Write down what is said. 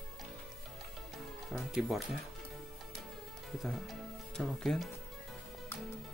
Sekarang keyboardnya kita colokin.